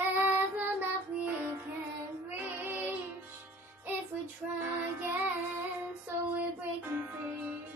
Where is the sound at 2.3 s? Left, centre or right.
Right.